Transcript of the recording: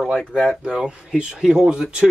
Like that, though. He holds the two.